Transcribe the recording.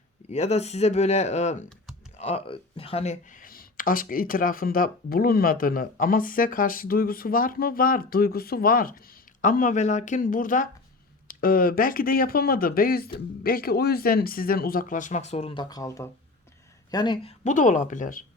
Ya da size böyle hani aşk itirafında bulunmadığını ama size karşı duygusu var mı? Var, duygusu var. Ama ve lakin burada belki de yapamadı. Belki o yüzden sizden uzaklaşmak zorunda kaldı. Yani bu da olabilir.